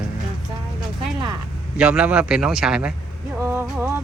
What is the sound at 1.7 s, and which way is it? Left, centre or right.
Speech, centre.